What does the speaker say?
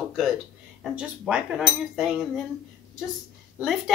good. And just wipe it on your thing and then just lift